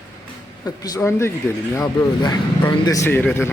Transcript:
Evet, biz önde gidelim ya, böyle. Önde seyredelim.